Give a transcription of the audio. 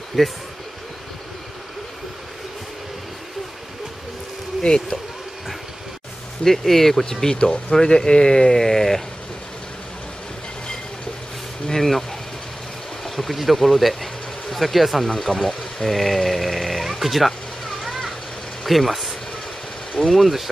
です。で、こっち B 島。それで、この辺の食事どころで、お酒屋さんなんかも、クジラ食えます。黄金寿司。